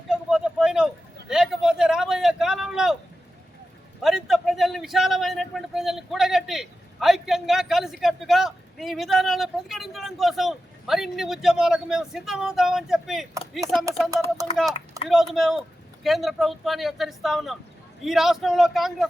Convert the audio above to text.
లేకపోతే పోయినావు, లేకపోతే రాబోయే కాలంలో మరింత ప్రజల్ని, విశాలమైనటువంటి ప్రజల్ని కూడగట్టి ఐక్యంగా కలిసికట్టుగా నీ విధానాలను ప్రతిఘటించడం కోసం మరిన్ని ఉద్యమాలకు మేము సిద్ధమవుతామని చెప్పి ఈ సమ్మె సందర్భంగా ఈరోజు మేము కేంద్ర ప్రభుత్వాన్ని హెచ్చరిస్తా ఉన్నాం. ఈ రాష్ట్రంలో కాంగ్రెస్.